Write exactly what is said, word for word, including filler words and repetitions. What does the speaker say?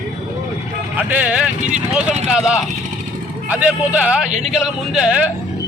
అంటే ఇది మోసం కాదా? అదే పోతే ఎన్నికలకు ముందే.